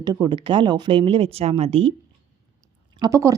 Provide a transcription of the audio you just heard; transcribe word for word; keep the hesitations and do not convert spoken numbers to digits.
കൊടുക്കുക. ലോ ഫ്ലെയിമിൽ വെച്ചാൽ മതി. അപ്പോൾ കുറച്ച്.